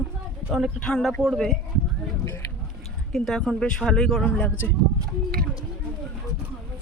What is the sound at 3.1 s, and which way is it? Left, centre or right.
Speech, centre.